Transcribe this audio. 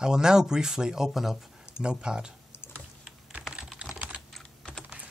I will now briefly open up Notepad.